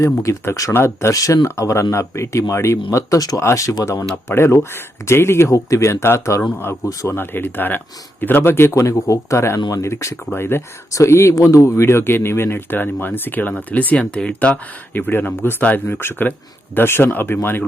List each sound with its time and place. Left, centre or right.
0.0 s speech: left
0.7 s speech: left
1.1 s speech: left
1.5 s speech: left
3.4 s speech: left
4.3 s speech: left
5.5 s speech: left
7.1 s speech: left
8.7 s speech: left